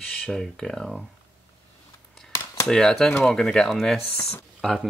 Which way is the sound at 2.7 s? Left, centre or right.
Centre.